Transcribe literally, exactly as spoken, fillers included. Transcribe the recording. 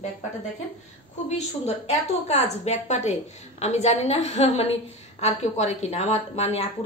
ব্যাকপাটে দেখেন খুবই সুন্দর, এত কাজ ব্যাকপাটে আমি জানি না মানে আর কেউ করে কিনা। আমার মানে আপুর।